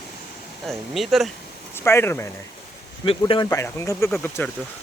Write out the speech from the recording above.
नाही, मी तर स्पायडरमॅन आहे. मी कुठे पण पाय टाकून गप गप गप चढतो.